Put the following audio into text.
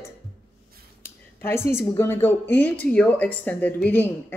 Pisces, we're going to go into your extended reading.